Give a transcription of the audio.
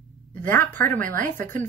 That part of my life, I couldn't